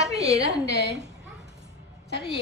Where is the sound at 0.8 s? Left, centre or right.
Right.